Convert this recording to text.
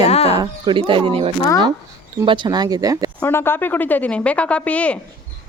ಅಂತ ಕುಡಿತಾ ಇದ್ದೀನಿ ಇವಾಗ ನಾನು. ತುಂಬ ಚೆನ್ನಾಗಿದೆ. ನೋಡ, ಕಾಫಿ ಕುಡಿತಾ ಇದ್ದೀನಿ. ಬೇಕಾ ಕಾಫಿ?